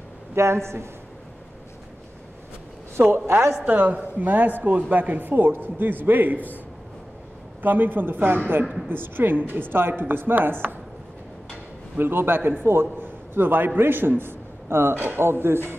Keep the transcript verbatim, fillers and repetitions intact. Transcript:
Dancing. So as the mass goes back and forth, these waves coming from the fact that the string is tied to this mass will go back and forth. So the vibrations uh, of this